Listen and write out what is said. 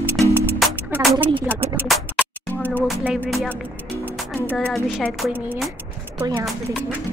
हम लोगों की लाइब्रेरी आ गई, अंदर अभी शायद कोई नहीं है, तो यहाँ पे देखिए।